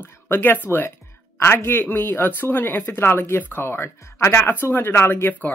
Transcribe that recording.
But guess what? I get me a $250 gift card. I got a $200 gift card.